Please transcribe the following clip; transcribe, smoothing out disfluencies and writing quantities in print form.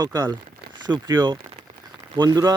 সকাল সুপ্রিয় বন্ধুরা।